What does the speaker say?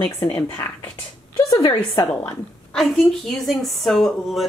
Makes an impact. Just a very subtle one. I think using so little